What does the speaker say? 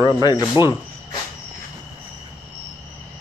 Run back to blue.